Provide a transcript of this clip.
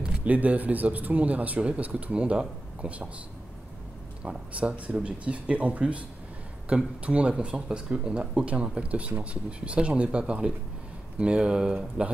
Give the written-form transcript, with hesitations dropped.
Les devs, les ops, tout le monde est rassuré parce que tout le monde a confiance. Voilà, ça c'est l'objectif. Et en plus, comme tout le monde a confiance parce qu'on n'a aucun impact financier dessus. Ça, j'en ai pas parlé, mais la